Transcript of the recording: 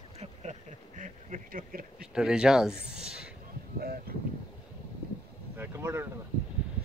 مسټر اعجاز.